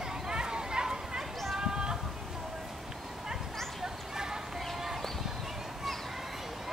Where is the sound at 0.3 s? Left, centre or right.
Right.